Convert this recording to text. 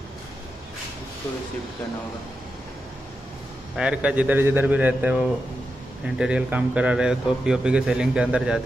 इसको भी शिफ्ट करना होगा। वायर का जिधर जिधर भी रहता है वो इंटीरियर काम करा रहे हो तो पीओपी के सीलिंग के अंदर जाते।